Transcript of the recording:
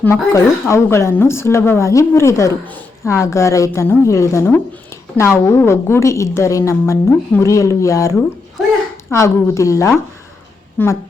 ಮಕ್ಕಳು ಅವುಗಳನ್ನು ಸುಲಭವಾಗಿ ಮುರಿದರು. ಆಗ ರೈತನು ಹೇಳಿದನು, ನಾವು ಒಗ್ಗೂಡಿ ಇದ್ದರೆ ನಮ್ಮನ್ನು ಮುರಿಯಲು ಯಾರೂ ಆಗುವುದಿಲ್ಲ. ಮತ್ತು.